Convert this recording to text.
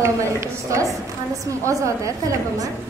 Assalomu alaykum, ustoz. Mani ismim Ozoda, talabaman.